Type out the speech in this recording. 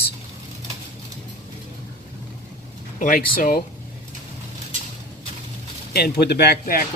Like so. And put the back back